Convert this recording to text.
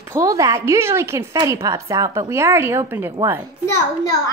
Pull that. Usually confetti pops out, but we already opened it once. No, no.